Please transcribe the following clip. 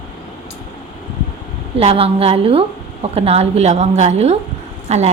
లవంగాలు ఒక 4 లవంగాలు, అలాగే.